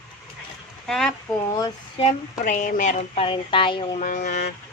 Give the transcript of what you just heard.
Tapos, syempre, meron pa rin tayong mga